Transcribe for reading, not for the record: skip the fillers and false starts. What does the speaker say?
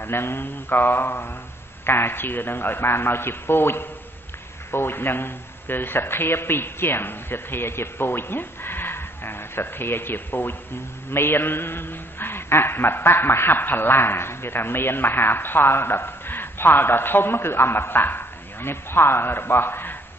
នឹងក៏ការជឿនឹងឲ្យបានមកជាពូជ ពូជនឹងគឺសទ្ធាពីជាង សទ្ធាជាពូជណា សទ្ធាជាពូជមានអមតមហផលា គឺថាមានមហាផលដ៏ផលដ៏ធំគឺអមតៈនេះ ផលរបស់។